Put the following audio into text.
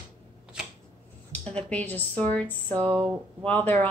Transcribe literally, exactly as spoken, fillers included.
The Page of Swords. So while they're